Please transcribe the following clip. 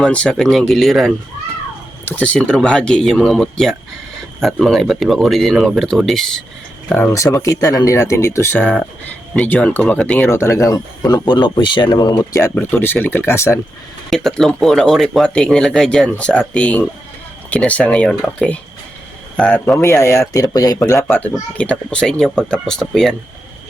Sa kanyang giliran at sa sentrong bahagi yung mga mutya at mga iba't ibang uri din ng mga bertudes. Ang sa makita lang din natin dito sa videohan ko mga katingero, talagang punong-puno po siya ng mga mutya at bertudes galing kalkasan. 30 na uri po ating nilagay dyan sa ating kinasa ngayon, okay? At mamaya ay atin na po niya ipaglapat at mapakita ko po sa inyo pagtapos na po yan.